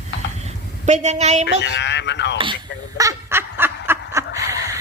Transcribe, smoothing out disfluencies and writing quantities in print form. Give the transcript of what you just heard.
เป็นยังไง เป็น เมื่อ ยังไงมันออกยังไง